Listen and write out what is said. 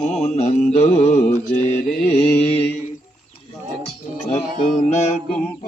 నందు జరి భక్తుల గుంపు.